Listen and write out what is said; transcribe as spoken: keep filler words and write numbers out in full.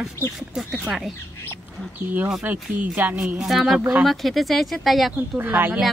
কুটকুট করতে পারে। কি হবে কি জানি। তো আমার বৌমা খেতে চাইছে তাই এখন তুললাম।